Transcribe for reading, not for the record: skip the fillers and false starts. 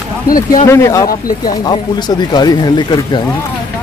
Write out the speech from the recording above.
नहीं, क्या नहीं, आप लेके आए? आप पुलिस अधिकारी हैं, लेकर के आए हैं।